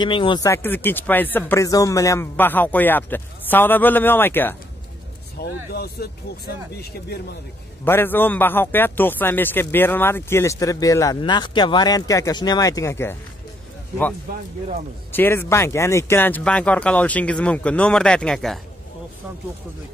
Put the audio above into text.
2018 ikkinchi pozitsiya 110 million baho qo'yapti. Savdo bo'ldimi yo'qmi aka? Savdosi 95 ga bermadik. 110 baho qo'yapti, 95 ga berilmadi, kelishtirib beriladi. Naqdga, variantga aka, shuni ham ayting aka. Через bank beramiz. Через bank, ya'ni ikkilamchi bank orqali olishingiz mumkin. Nomerni ayting aka. 99.